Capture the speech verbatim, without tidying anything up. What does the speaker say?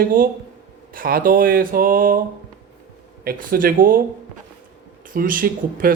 제곱 다 더해서 x제곱 둘씩 곱해서.